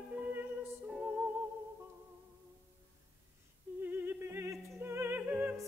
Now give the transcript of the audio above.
Vill sova. I Betlehems.